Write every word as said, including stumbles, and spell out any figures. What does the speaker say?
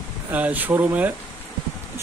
শোরুমে।